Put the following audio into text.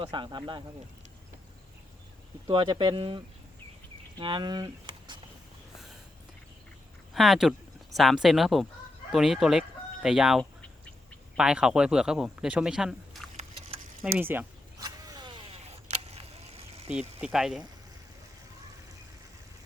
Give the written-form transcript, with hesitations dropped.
ก็สั่งทำได้ครับผม อีกตัวจะเป็น งาน 5.3 เซนนะครับผม ตัวนี้ตัวเล็กแต่ยาว ปลายเขาควายเผือกครับผม เดี๋ยวชม action ไม่มีเสียง ตีตีไกลเลย